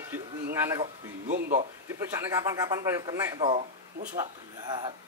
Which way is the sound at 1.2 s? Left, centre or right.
Right.